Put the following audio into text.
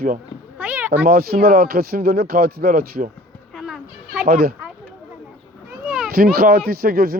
Hayır, Masumlar arkasını dönüyor, katiller açıyor. Tamam. Hadi. Arkamızdan. Kim katilse gözünü.